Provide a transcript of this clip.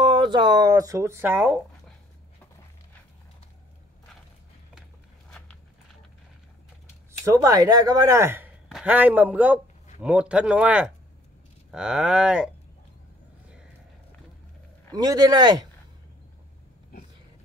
Giò số 6. Số 7 đây các bác này, hai mầm gốc, một thân hoa. Đấy. Như thế này.